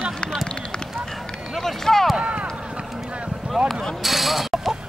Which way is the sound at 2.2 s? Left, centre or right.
Right.